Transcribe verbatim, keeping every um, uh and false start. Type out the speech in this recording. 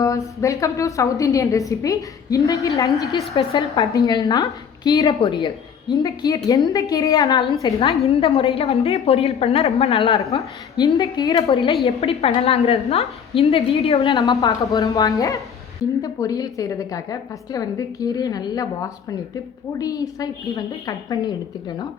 Welcome to South Indian recipe. இன்றைக்கு லஞ்சுக்கு special பார்த்தீங்கன்னா கீரை பொரியல். இந்த கீரை எந்த கீரையானாலும் சரி தான், இந்த முறையில் வந்து பொரியல் பண்ணால் ரொம்ப நல்லாயிருக்கும். இந்த கீரை பொரியலை எப்படி பண்ணலாங்கிறது தான் இந்த வீடியோவில் நம்ம பார்க்க போகிறோம். வாங்க. இந்த பொரியல் செய்கிறதுக்காக ஃபஸ்ட்டில் வந்து கீரையை நல்லா வாஷ் பண்ணிவிட்டு பொடிசாக இப்படி வந்து கட் பண்ணி எடுத்துக்கணும்.